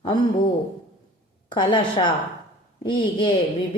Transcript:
ಅಂಬು, ಕಲಶ ಹೀಗೆ.